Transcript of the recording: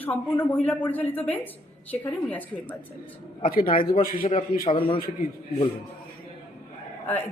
সম্পূর্ণ মহিলা পরিচালিত বেঞ্চ, সেখানে উনি আজকে মেম্বার চার্জ। আজকে নারী দিবস হিসেবে আপনি সাধারণ মানুষকে কি বলবেন?